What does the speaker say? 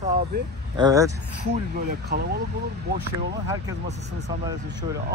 Abi Evet. full böyle kalabalık olur, boş yer olan herkes masasını sandalyesini şöyle.